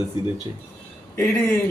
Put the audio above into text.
ଦେଇଛି ଏଇଠି।